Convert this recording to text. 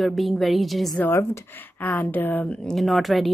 You're being very reserved and you're not ready.